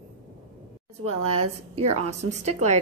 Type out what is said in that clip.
As well as your awesome Stickliter.